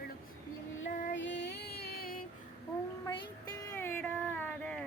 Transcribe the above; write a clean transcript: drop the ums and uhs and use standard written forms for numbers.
இல்லையே. உம்மை தேடாத.